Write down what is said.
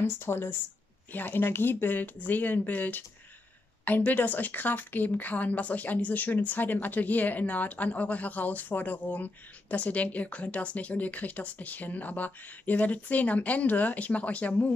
Ganz tolles, ja, Energiebild, Seelenbild. Ein Bild, das euch Kraft geben kann, was euch an diese schöne Zeit im Atelier erinnert, an eure Herausforderungen, dass ihr denkt, ihr könnt das nicht und ihr kriegt das nicht hin. Aber ihr werdet sehen, am Ende, ich mache euch ja Mut.